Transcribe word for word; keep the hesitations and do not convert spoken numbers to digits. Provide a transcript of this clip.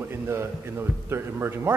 in the, in the third emerging markets.